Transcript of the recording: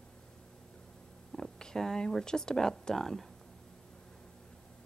Okay, we're just about done.